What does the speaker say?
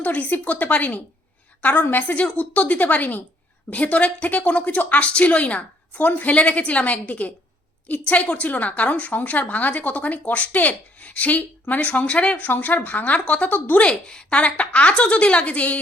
Receive করতে পারিনি, কারোর মেসেজের উত্তর দিতে পারিনি, ভেতরের থেকে কোনো কিছু আসছিলই না, ফোন ফেলে রেখেছিলাম একদিকে, ইচ্ছাই করছিল না। কারণ সংসার ভাঙা যে কতখানি কষ্টের, সেই মানে সংসার ভাঙার কথা তো দূরে, তার একটা আঁচও যদি লাগে যে এই।